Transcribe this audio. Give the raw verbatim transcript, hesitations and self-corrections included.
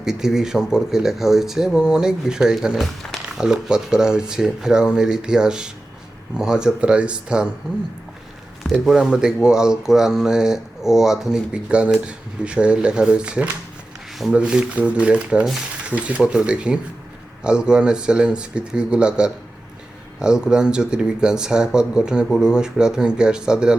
পৃথিবী সম্পর্কে লেখা হয়েছে এবং অনেক বিষয় এখানে আলোকপাত করা হয়েছে, ফেরাউনের ইতিহাস, মহাযাত্রার স্থান। হুম। এরপরে আমরা দেখব আল কোরআন ও আধুনিক বিজ্ঞানের বিষয়ে লেখা রয়েছে। আমরা যদি একটু দূরে একটা সূচিপত্র দেখি, আল কোরআনের চ্যালেঞ্জ, পৃথিবী গোলাকার, আল কোরআন জ্যোতির্বিজ্ঞান, ছায়াপথ গঠনের পূর্বাভাস, প্রাথমিক গ্যাস, চাঁদের।